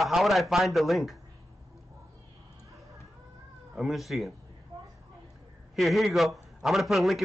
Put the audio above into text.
How would I find the link? I'm gonna see. Here you go. I'm gonna put a link.